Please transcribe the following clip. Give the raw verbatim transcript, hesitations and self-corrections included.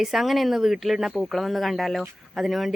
അങ്ങനെ ഇന്ന് വീട്ടിലിടുന്ന പൂക്കളം ഒന്ന് കണ്ടാലോ? അതിനുവേണ്ടി.